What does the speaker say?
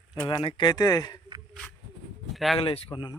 వెనక్కి అయితే తేగలు వేసుకున్నాను.